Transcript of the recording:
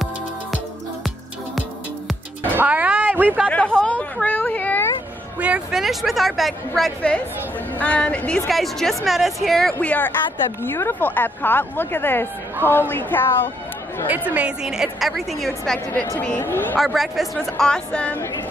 All right, we've got the whole crew here. We are finished with our breakfast. These guys just met us here. We are at the beautiful Epcot. Look at this. Holy cow. It's amazing. It's everything you expected it to be. Our breakfast was awesome.